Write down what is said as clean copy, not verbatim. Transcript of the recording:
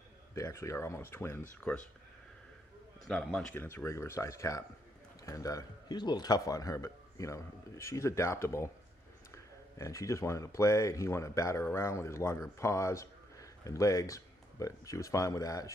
They actually are almost twins. Of course, it's not a munchkin, it's a regular sized cat. And he was a little tough on her, but, you know, she's adaptable. And she just wanted to play, and he wanted to bat her around with his longer paws and legs. But she was fine with that.